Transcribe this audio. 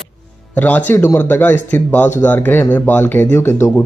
रांची डुमरदगा स्थित बाल सुधार गृह में बाल कैदियों के दो गुट।